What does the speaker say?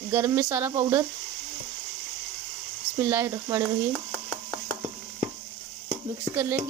गरम मसाला पाउडर। बिस्मिल्लाहिर्रहमानिर्रहीम। मिक्स कर लेंगे।